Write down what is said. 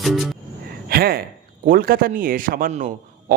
হ্যাঁ, কলকাতা নিয়ে সামান্য।